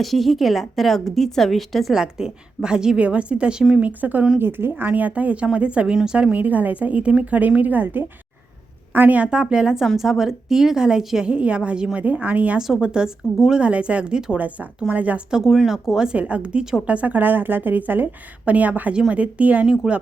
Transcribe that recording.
कशीही केला तर अगदी चविष्टच लागते. भाजी व्यवस्थित अशी मी मिक्स करून घेतली आणि आता याच्यामध्ये चवीनुसार मीठ घालायचं आहे. इथे मी खडे मीठ घालते आणि आता आपल्याला चमचाभर तीळ घालायची आहे या भाजीमध्ये आणि यासोबतच गूळ घालायचा आहे अगदी थोडासा. तुम्हाला जास्त गूळ नको असेल, अगदी छोटासा खडा घातला तरी चालेल, पण या भाजीमध्ये तीळ आणि गूळ.